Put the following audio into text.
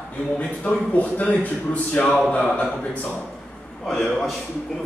Em um momento tão importante e crucial da competição? Olha, eu acho que, como eu